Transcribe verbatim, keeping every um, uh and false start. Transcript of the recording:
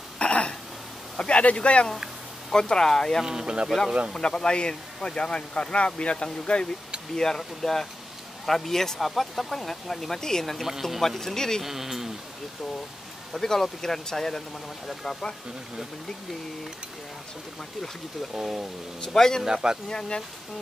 Tapi ada juga yang kontra, yang Hmm, pendapat bilang orang. Pendapat lain. Wah jangan, karena binatang juga bi- biar udah rabies apa tetap kan nggak nggak dimatiin, nanti Hmm. tunggu mati sendiri Hmm. gitu. Tapi kalau pikiran saya dan teman-teman ada berapa, Hmm. ya mending di ya suntik mati lah gitu lah. Oh, supaya pendapat. ny- ny-